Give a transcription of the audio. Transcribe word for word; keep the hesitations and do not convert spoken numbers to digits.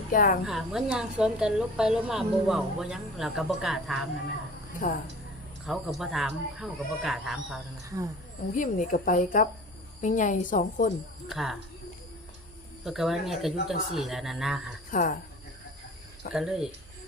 อย่าง ค่ะเหมือนยางสวนกันลบไปลบมาบ่เว้าบ่หยังเราก็บ่กล้าถามนะแม่ค่ะ ค่ะ เขาก็บ่ถามเฮาก็บ่กล้าถามเขานะแม่ ค่ะ น้องพิมพ์นี่ก็ไปกับแม่ใหญ่สองคน ค่ะเพิ่นก็ว่าแม่ก็อยู่จังซี่แหละนั่นนะค่ะ ค่ะ ก็เลย